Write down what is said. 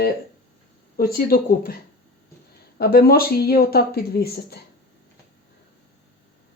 Оці докупи. Аби мож її отак підвісити.